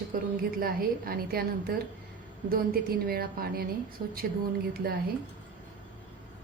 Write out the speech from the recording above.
करून घेतलं आहे आणि त्यानंतर 2 ते 3 वेळा पाण्याने स्वच्छ धुवून घेतलं आहे.